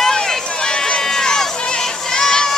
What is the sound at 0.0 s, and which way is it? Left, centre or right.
Run, centre.